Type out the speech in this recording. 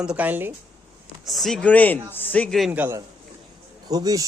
তো kindly. Sea green, sea green colour, খুবই।